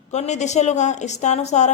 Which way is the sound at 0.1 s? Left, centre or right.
Left.